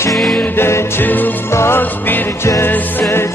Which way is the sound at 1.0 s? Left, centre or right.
Left.